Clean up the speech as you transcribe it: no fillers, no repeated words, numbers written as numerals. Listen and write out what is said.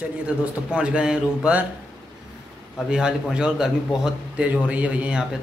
चलिए तो दोस्तों पहुंच गए हैं रूम पर, अभी हाल ही पहुंचे और गर्मी बहुत तेज़ हो रही है भैया यहाँ पे।